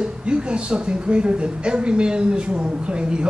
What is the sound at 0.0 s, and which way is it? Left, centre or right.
A man's voice, right.